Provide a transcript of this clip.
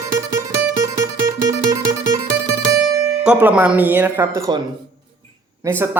ก็ประมาณนี้นะครับทุกคน ในสไต